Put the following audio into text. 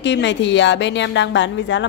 Kim này thì bên em đang bán với giá là.